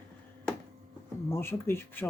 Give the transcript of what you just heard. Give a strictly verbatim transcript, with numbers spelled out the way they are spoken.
Może być.